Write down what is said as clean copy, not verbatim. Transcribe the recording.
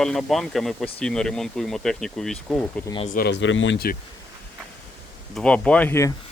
Банка, ми постійно ремонтуємо техніку військових. От у нас зараз в ремонті два баги.